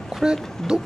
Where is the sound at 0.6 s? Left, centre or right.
Centre.